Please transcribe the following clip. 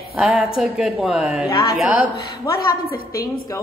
That's a good one. Yeah. Yep. So what happens if things go